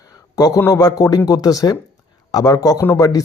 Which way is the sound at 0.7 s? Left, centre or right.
Left.